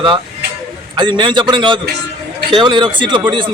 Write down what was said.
అది మేము చెప్పడం కాదు, కేవలం 21 సీట్లు పోటీ చేసిన.